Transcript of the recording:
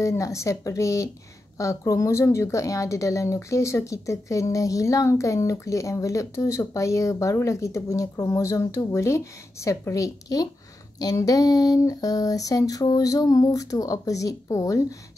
Nak separate kromosom juga yang ada dalam nukleus, so kita kena hilangkan nuclear envelope tu supaya barulah kita punya kromosom tu boleh separate. Okay. And then centrosome move to opposite pole.